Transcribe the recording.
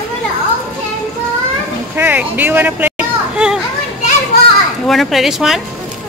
Okay, do you wanna play? I want that one. You wanna play this one?